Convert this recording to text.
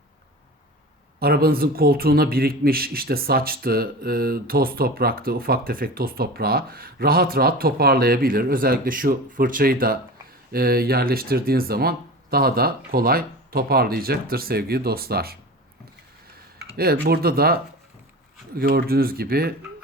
Arabanızın koltuğuna birikmiş işte saçtı, toz topraktı, ufak tefek toz toprağı rahat rahat toparlayabilir. Özellikle şu fırçayı da yerleştirdiğin zaman daha da kolay toparlayacaktır sevgili dostlar. Evet, burada da gördüğünüz gibi.